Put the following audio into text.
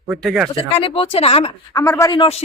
কোথেকে আসছেন? ওদের কানে পৌঁছে না। আমার বাড়ি নরসিংদী।